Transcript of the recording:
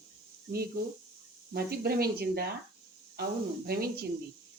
మీకు మతి భ్రమించిందా? అవును, భ్రమించింది.